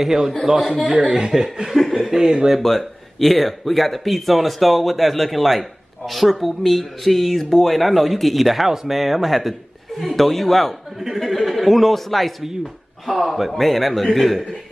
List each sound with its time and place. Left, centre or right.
0.0 s speech: centre
0.8 s speech: right
2.5 s speech: centre